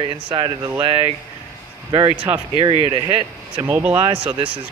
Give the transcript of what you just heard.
Inside of the leg, very tough area to hit, to mobilize, so this is